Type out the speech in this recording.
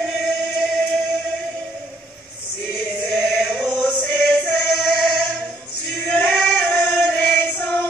Césaire, oh Césaire, tu es un exemple.